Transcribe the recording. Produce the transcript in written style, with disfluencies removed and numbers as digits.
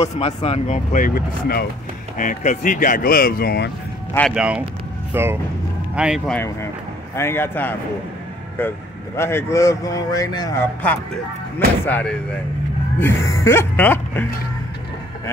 My son gonna play with the snow, and cause he got gloves on, I don't. So I ain't playing with him. I ain't got time for it. Cause if I had gloves on right now, I pop the mess out of his ass.